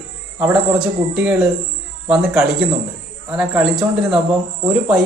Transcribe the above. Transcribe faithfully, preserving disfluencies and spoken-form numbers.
അവിടെ കുറച്ച് കുട്ടികൾ വന്ന് കളിക്കുന്നുണ്ട്. അങ്ങനെ കളിച്ചുകൊണ്ടിരുന്നപ്പം ഒരു പയ്യൻ.